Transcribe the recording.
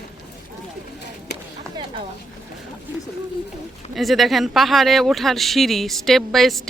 এই যে দেখেন পাহাড়ে ওঠার সিঁড়ি, স্টেপ বাই।